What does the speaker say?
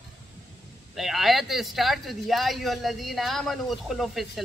The ayat starts with Ya ayyuhallazina amanu udkhulu fis.